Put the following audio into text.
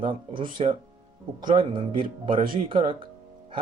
Rusya, Ukrayna'nın bir barajı yıkarak.